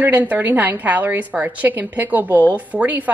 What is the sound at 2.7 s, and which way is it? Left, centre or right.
Speech, centre.